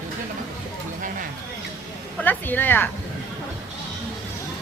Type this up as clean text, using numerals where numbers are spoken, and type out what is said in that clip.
คนละสีเลยอ่ะ